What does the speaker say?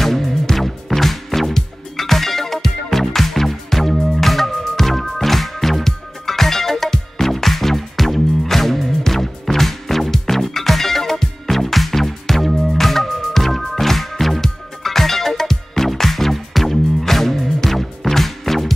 (no speech)